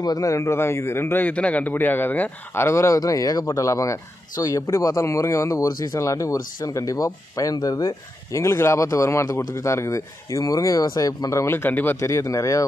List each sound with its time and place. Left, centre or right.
0.0 s a man's voice: left
2.5 s speech: left
8.4 s speech: left
11.4 s speech: left
12.0 s speech: left